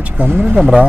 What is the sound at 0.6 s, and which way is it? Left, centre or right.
Speech, centre.